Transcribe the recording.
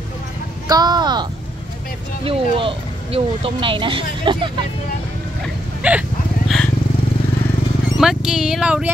ก็ อยู่ตรงไหนนะ เมื่อกี้เราเรียก